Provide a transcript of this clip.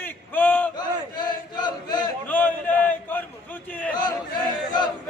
বিক্ষোভ, নইলে কর্মসূচি।